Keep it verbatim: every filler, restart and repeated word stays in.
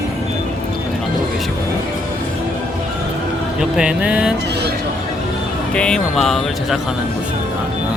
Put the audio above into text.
여기 만들고 계시고, 옆에는 게임 음악을 제작하는 곳입니다.